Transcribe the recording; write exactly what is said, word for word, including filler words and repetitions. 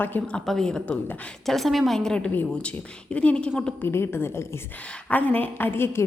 കുറയ്ക്കും, അപ്പം വേവത്തുമില്ല. ചില സമയം ഭയങ്കരമായിട്ട് വേവുകയും ചെയ്യും. ഇതിന് എനിക്കങ്ങോട്ട് പിടി കിട്ടുന്നില്ല ഗൈസ്. അങ്ങനെ അരിയൊക്കെ.